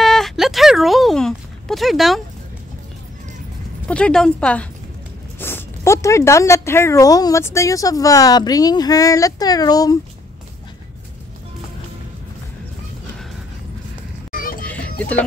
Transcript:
Let her roam. Put her down. Put her down pa. Put her down, let her roam. What's the use of bringing her? Let her roam. Dito lang.